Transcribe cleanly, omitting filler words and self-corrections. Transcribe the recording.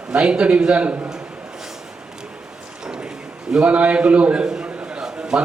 9th division యువ నాయకులు.